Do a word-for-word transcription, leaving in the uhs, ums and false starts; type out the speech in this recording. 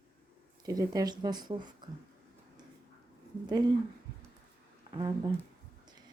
Czyli też dwa słówka. D, A, B.